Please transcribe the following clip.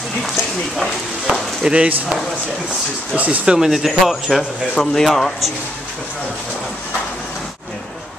It is. This is filming the departure from the arch.